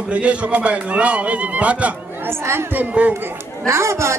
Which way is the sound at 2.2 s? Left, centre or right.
Right.